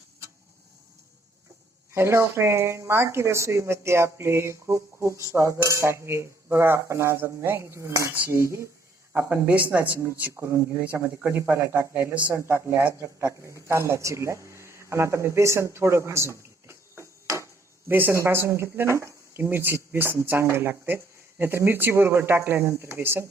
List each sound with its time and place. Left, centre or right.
1.9 s speech: right
9.1 s speech: right
10.3 s speech: right
11.7 s a woman's voice: right
17.2 s a sound: right
17.9 s speech: right
19.5 s speech: right